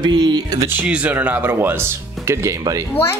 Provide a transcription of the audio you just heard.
Be the cheese zone or not, but it was. Good game, buddy. One.